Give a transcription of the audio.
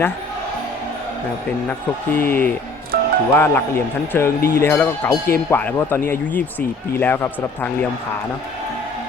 นะ เป็นนักชกที่ถือว่าหลักเหลี่ยมชั้นเชิงดีเลยครับแล้วก็เก๋าเกมกว่าแล้วเพราะว่าตอนนี้อายุ 24 ปีแล้วครับสำหรับทางเหลี่ยมผาเนาะ